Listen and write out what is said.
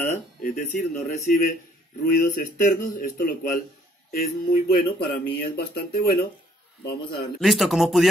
Es decir, no recibe ruidos externos, esto lo cual es muy bueno, para mí es bastante bueno. Vamos a darle. Listo, como pudieron.